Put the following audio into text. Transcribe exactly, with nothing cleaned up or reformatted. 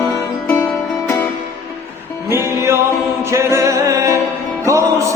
Milyon kere.